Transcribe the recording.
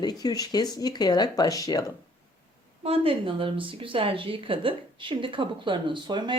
2-3 kez yıkayarak başlayalım. Mandalinalarımızı güzelce yıkadık. Şimdi kabuklarını soymaya